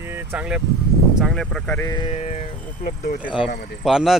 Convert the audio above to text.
चांगल्या चांगल्या प्रकारे उपलब्ध होते झाडामध्ये. पाना.